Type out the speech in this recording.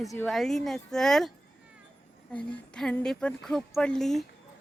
भाजी वाळली नसल आणि थंडी पण खूप पडली.